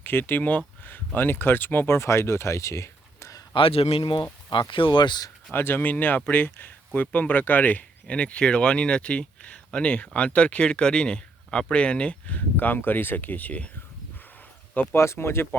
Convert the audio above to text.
ખેતીમાં અને ખર્ચમાં પણ ફાયદો થાય છે. આ જમીનમાં આખો વર્ષ આ જમીનને આપણે કોઈપણ પ્રકારે એને ખેડવાની નથી અને આંતરખેડ કરીને આપણે એને કામ કરી શકીએ છીએ. કપાસમાં જે.